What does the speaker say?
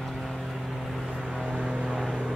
(no speech)